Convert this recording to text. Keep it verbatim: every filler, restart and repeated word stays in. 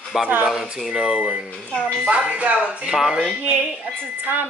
Bobby Tommy. Valentino and Tommy. Bobby Valentino. Common. Yeah, I said Tommy.